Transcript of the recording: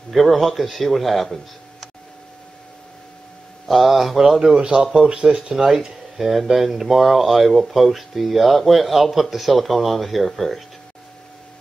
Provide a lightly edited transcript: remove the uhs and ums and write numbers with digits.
Give her a hook and see what happens. What I'll do is I'll post this tonight, and then tomorrow I will post the, well, I'll put the silicone on it here first.